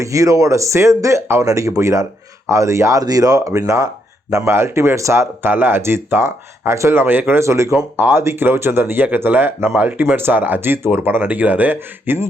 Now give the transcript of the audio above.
ஹீரோவோட சேர்ந்து அவர் நடிக்க போகிறார். அது யார் ஹீரோ அப்படின்னா நம்ம அல்டிமேட் சார் தல அஜித் தான். ஆக்சுவலி நம்ம ஏற்கனவே சொல்லிக்கோம், ஆதிக் ரவிச்சந்திரன் இயக்கத்தில் நம்ம அல்டிமேட் சார் அஜித் ஒரு படம் நடிக்கிறாரு. இந்த